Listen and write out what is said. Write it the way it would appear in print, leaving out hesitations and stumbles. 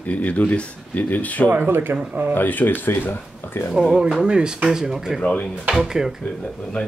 You do this. You show. Oh, I hold the camera. You show his face, huh? Okay. Oh, you want me his face? You know? Okay. The growling. Yeah. Okay. Wait,